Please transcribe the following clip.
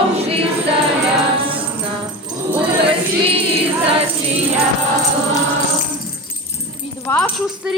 Звізда ясна, увесь світ засіяла. Під вашу.